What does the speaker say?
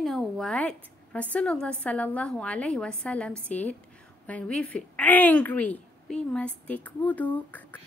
You know what? Rasulullah sallallahu alaihi wasallam said, when we feel angry, we must take wuduk.